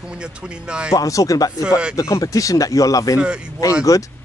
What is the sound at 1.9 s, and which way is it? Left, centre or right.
Speech, left.